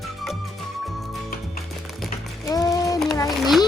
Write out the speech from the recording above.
เอ๊ะมีอะไรนี่